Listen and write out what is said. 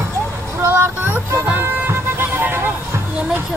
Buralarda yok. Babam yemek.